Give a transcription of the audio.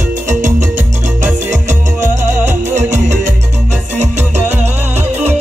Masih ku memuji, masih ku memuji.